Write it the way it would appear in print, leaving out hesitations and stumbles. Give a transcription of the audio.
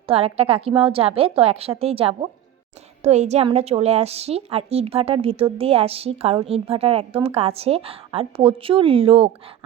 তো আরেকটা কাকিমাও যাবে, তো একসাথেই যাব। তো এই যে আমরা চলে আসছি, আর ইটভাটার ভিতর দিয়ে আসছি, কারণ ইটভাটার একদম কাছে আর প্রচুর লোক।